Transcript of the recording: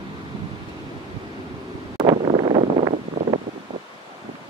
(no speech)